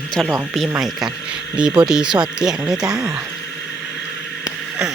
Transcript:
ฉลองปีใหม่กัน ดีบ่ดีสอดแจ้งเด้อจ้า